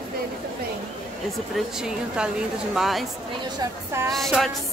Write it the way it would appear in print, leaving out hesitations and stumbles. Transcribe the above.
Dele também. Esse pretinho tá lindo demais. Tem o short saia. Short.